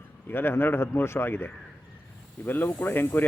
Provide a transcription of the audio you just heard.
ಈಗಾಗಲೇ 12-13 ವರ್ಷ ಆಗಿದೆ. ಇವೆಲ್ಲವೂ ಕೂಡ ಎಂಕ್ವೈರಿ.